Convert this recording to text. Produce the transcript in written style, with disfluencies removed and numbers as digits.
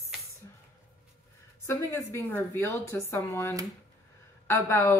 Something is being revealed to someone about